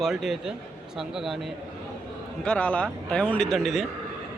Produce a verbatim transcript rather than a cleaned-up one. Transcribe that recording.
Quality అయితే సంఖ కానీ ఇంకా రాలా, టైం ఉండిద్దండి ఇది.